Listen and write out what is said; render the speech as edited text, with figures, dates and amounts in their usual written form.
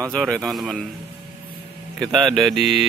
Selamat sore teman-teman. Kita ada di